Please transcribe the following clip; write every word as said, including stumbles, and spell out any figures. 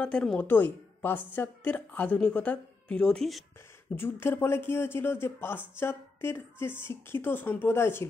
মতোই পাশ্চাত্যের আধুনিকতা বিরোধী। যুদ্ধের ফলে কী হয়েছিল যে পাশ্চাত্যের যে শিক্ষিত সম্প্রদায় ছিল।